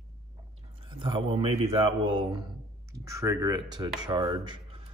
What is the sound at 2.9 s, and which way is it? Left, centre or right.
Speech, centre.